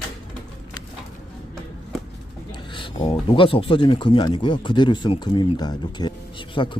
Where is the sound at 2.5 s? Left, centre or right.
Left.